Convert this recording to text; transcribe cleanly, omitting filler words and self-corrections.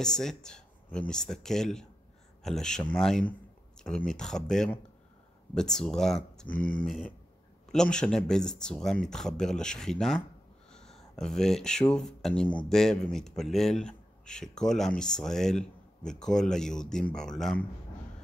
ומסתכל על השמיים ומתחבר בצורה, לא משנה באיזה צורה, מתחבר לשכינה. ושוב אני מודה ומתפלל שכל עם ישראל וכל היהודים בעולם.